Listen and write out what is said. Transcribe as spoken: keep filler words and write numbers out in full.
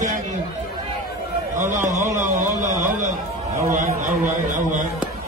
Hold on, hold on, hold on, hold on. All right, all right, all right.